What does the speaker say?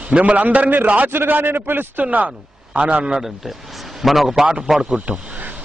మిమ్మల్ని అందరినీ రాజులుగా నేను పిలుస్తున్నాను అని అన్నాడంటే మనం ఒక పాట పాడుకుంటాం.